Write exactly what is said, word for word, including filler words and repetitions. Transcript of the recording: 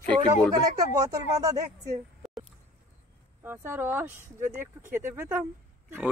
কে কি বলবে? একটা বোতল বাঁধা দেখছে। কাঁচা রস যদি একটু খেতে পেতাম।